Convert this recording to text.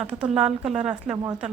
आता तो लाल कलर असल्यामुळे त्याला.